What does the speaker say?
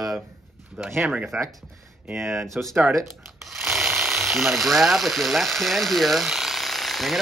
the hammering effect. And so start it. You want to grab with your left hand here, bring it